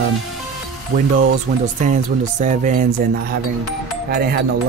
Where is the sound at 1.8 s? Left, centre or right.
Right.